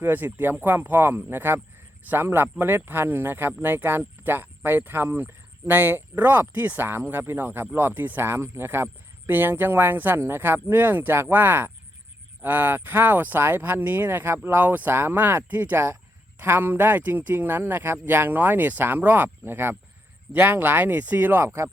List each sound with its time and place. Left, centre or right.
0.0 s speech: right